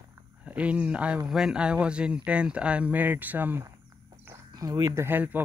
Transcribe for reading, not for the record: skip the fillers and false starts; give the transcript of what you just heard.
When I was in 10th, I made some with the help of